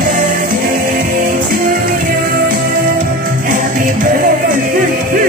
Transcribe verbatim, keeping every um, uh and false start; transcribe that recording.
Come on, guys, three, two.